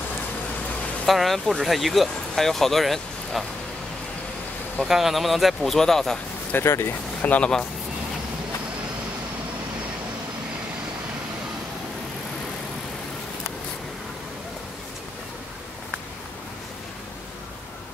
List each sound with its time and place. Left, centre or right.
1.0 s speech: centre
4.8 s speech: centre
6.5 s speech: left
7.2 s speech: left